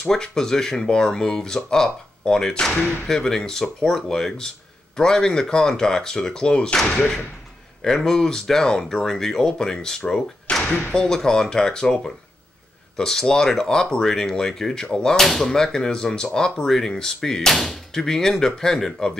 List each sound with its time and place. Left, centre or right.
0.1 s speech: centre
7.8 s speech: centre
10.5 s thump: left
10.9 s speech: centre
15.1 s speech: centre